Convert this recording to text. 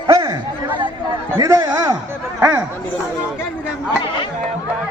நீதாயா?